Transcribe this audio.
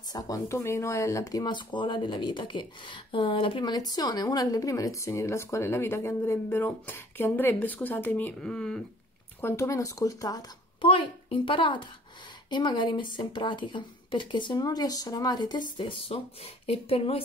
Quantomeno è la prima scuola della vita che, la prima lezione, una delle prime lezioni della scuola della vita che andrebbe, scusatemi, quantomeno ascoltata, poi imparata e magari messa in pratica, perché se non riesci ad amare te stesso, e per noi.